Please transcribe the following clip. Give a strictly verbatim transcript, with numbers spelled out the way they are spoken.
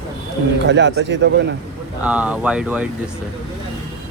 हम्म, खाली हाताच्या इथं बघ ना. हा, वाईट वाईट दिसतंय.